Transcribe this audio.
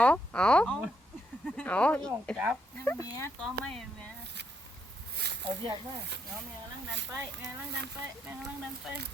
เอา เอา จับ นั่นแม่ต่อไม่แม่ เอาเสียกมา เดี๋ยวแม่กำลังดันไปแม่กำลังดันไปแม่กำลังดันไป